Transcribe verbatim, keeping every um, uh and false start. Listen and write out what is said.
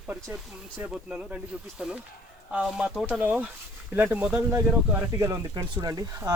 పరిచయం చేయబోతున్నాను, రండి చూపిస్తాను. ఆ, మా తోటలో ఇలాంటి మొదల దగ్గర ఒక అరటిగల ఉంది ఫ్రెండ్స్, చూడండి. ఆ.